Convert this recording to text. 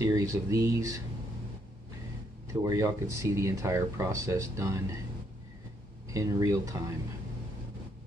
Series of these to where y'all could see the entire process done in real time.